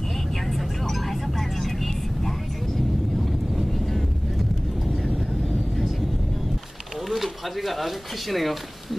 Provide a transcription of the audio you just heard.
연속으로 과속 방지턱이 있습니다. 오늘도 바지가 아주 크시네요.